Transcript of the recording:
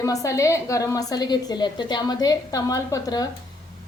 मसाले, गरम मसाले घेतलेले आहेत. तर त्यामध्ये तमालपत्र.